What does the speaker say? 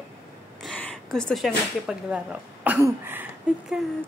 Gusto siyang makipaglaro. My God.